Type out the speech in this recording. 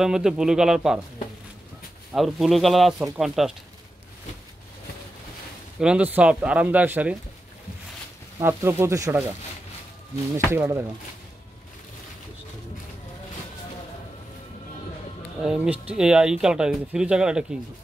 মধ্যে blue colour পার, আর blue colour আসল contrast. এগুলো কিন্তু সফট আরামদায়ক শাড়ি, মাত্র 2500 টাকা। মিষ্টি কালারটা দেখো, মিষ্টি এই কালারটা, ফিরোজা কালারটা কি?